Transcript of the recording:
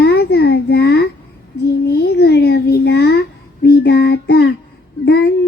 राजा जिने घडविला विधाता. धन्य.